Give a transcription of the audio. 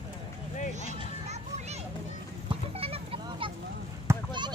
Tidak boleh. Itu sana budak-budak.